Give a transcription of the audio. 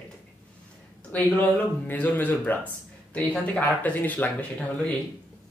তো এইগুলো হলো major major branch. তো এখান থেকে আরেকটা জিনিস লাগবে, সেটা হলো এই।